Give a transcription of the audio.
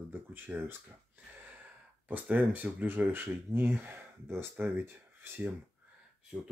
Докучаевска. Постараемся в ближайшие дни доставить всем все то,